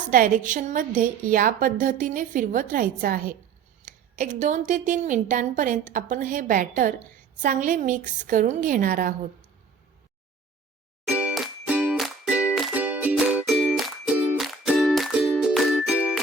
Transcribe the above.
डायरेक्शनमध्ये या पद्धतीने फिरवत राहायचं आहे. एक 2 ते 3 मिनिटांपर्यंत आपण हे बॅटर चांगले मिक्स करून घेणार आहोत.